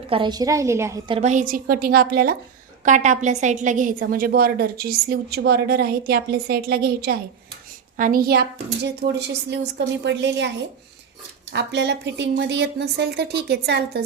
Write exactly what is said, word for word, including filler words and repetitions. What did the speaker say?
करायची राहिलेली आहे. तर बाहीची कटिंग आपल्याला काटा आपल्या साईडला घ्यायचा, म्हणजे बॉर्डरची स्लीवची बॉर्डर आहे ती आपल्या साईडला घ्यायची आहे. आणि ही आप जे थोडीशी स्लीव्ज कमी पडलेली आहे, आपल्याला फिटिंगमध्ये येत नसेल तर ठीक आहे, चालतं.